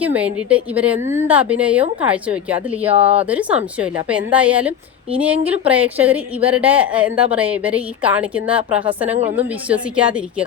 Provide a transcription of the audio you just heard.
വേണ്ടിയിട്ട് ഇവരെന്ത് അഭിനയവും കാഴ്ചവെക്കും, അതിൽ യാതൊരു സംശയവുമില്ല. അപ്പോൾ എന്തായാലും ഇനിയെങ്കിലും പ്രേക്ഷകർ ഇവരുടെ എന്താ പറയുക, ഇവർ ഈ കാണിക്കുന്ന പ്രഹസനങ്ങളൊന്നും വിശ്വസിക്കാതിരിക്കുക.